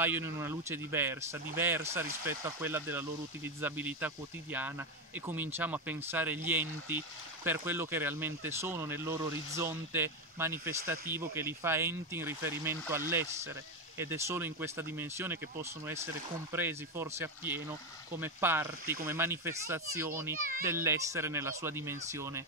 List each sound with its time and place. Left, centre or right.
0.0 s speech: centre
20.3 s a child's voice: right
20.6 s speech: centre